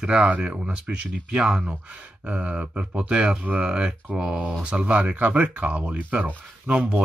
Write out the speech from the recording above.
Creare una specie di piano per poter, ecco, salvare capre e cavoli, però non voglio.